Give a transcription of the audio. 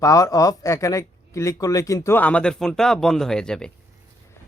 Power of, এখানে click করলে কিন্তু আমাদের ফোনটা বন্ধ হয়ে যাবে।